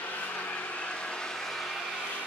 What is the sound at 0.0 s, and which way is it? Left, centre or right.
Vehicle, left.